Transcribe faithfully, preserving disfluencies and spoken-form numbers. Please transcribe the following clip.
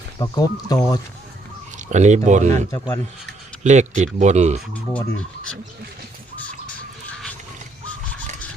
ประกบโต อันนี้บน โตนั่นซะก่อน เลขติดบน บน